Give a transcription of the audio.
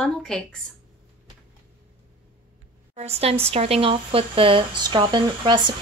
Funnel cakes. First, I'm starting off with the Strauben recipe.